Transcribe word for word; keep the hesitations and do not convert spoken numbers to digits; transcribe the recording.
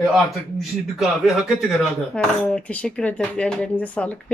E artık şimdi bir kahve hak ettik herhalde. Ee, teşekkür ederiz. Ellerinize sağlık.